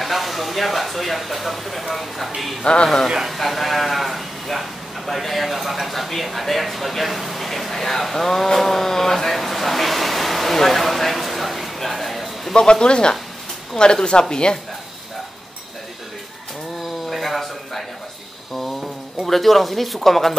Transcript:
Karena umumnya bakso yang cocok itu memang sapi. Karena nggak banyak yang nggak makan sapi, ada yang sebagian bikin ayam. Oh. Cuma saya khusus sapi. Iya. Cuma cabang saya khusus sapi, nggak ada ayam. Coba Bapak tulis nggak? Kok nggak ada tulis sapinya? Nggak ditulis. Oh. Mereka langsung tanya pasti. Oh, berarti orang sini suka makan.